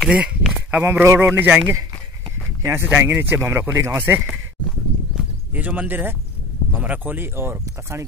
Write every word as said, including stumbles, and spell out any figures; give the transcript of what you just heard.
लिए अब हम रोड रोड नहीं जाएंगे, यहाँ से जाएंगे नीचे भमराखोली गांव से। ये जो मंदिर है भमराखोली और कसानी।